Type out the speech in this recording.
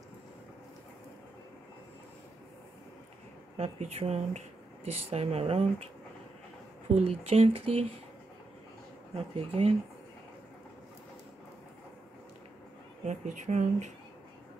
Wrap it round this time around, pull it gently, wrap again, wrap it round.